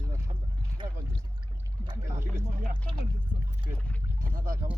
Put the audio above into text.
하나 건졌어. 약간 건졌어. 하다 가면.